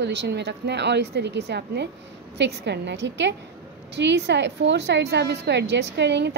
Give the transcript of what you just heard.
Position में रखना है और इस तरीके से आपने फिक्स करना है, ठीक है। 4 साइड्स आप इसको एडजस्ट करेंगे।